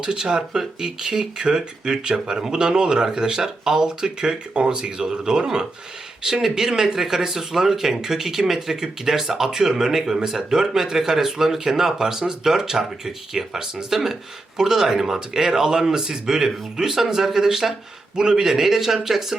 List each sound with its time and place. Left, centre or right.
0.0 s speech: right
6.4 s speech: centre